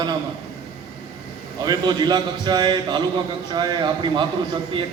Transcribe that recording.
હવે તો જિલ્લા કક્ષાએ, તાલુકા કક્ષાએ આપણી માતૃશક્તિ એક.